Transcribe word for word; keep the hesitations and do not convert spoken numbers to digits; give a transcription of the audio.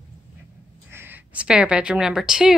Spare bedroom number two.